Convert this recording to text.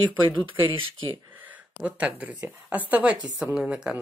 Них пойдут корешки. Вот так, друзья. Оставайтесь со мной на канале.